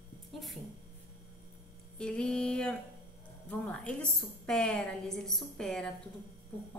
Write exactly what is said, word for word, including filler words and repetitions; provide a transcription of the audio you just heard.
Enfim, ele, vamos lá, ele supera, Liz, ele supera tudo por